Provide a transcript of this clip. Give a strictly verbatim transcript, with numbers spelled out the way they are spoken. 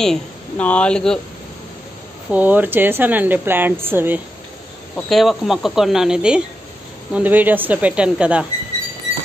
నాలుగు ఫోర్ చేశానండి ప్లాంట్స్ అవి. ఒకే ఒక మొక్క కొన్నాను, ఇది ముందు వీడియోస్లో పెట్టాను కదా.